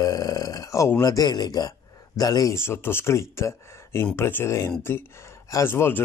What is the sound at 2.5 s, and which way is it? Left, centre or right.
Speech, left.